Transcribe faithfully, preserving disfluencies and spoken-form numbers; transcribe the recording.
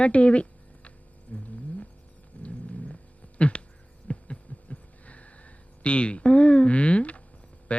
TV. TV.